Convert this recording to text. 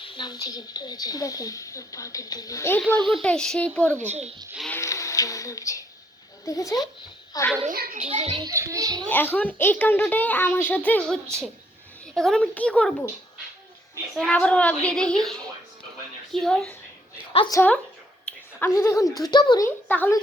নামছি কিন্তু, এই যে দেখেন, পা কিন্তু এই পর্বটাই সেই পর্ব। নামছি। দেখেছেন? আবারও এখন এই কাণ্ডটাই আমার সাথে হচ্ছে। এখন আমি কি করব? এখন আবার লাফ দিয়ে দেখি কি হয়। আচ্ছা, আমি যদি এখন জুতো পরি তাহলে।